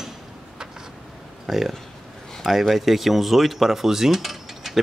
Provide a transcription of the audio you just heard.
Aí, ó. Aí vai ter aqui uns 8 parafusinhos.